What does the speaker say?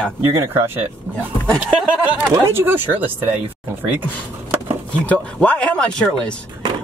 You're gonna crush it. Yeah. What made you go shirtless today, you fucking freak? You don't. Why am I shirtless?